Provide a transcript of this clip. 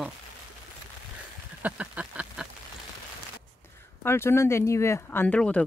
알 줬는데 니 왜 안 들고 더.